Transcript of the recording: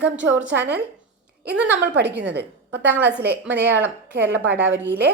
Welcome to our channel. ഇന്ന് നമ്മൾ പഠിക്കുന്നത് 10ാം ക്ലാസ്സിലെ മലയാളം കേരള പാഠാവലിയിലെ